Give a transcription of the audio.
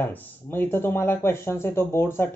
मग इथं तुम्हाला क्वेश्चन्स येतो बोर्डसाठी.